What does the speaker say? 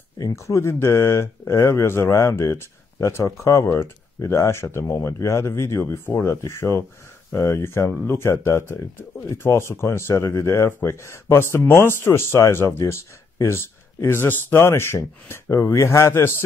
including the areas around it that are covered with ash at the moment. We had a video before that to show. You can look at that. It also coincided with the earthquake. But the monstrous size of this is astonishing. We had a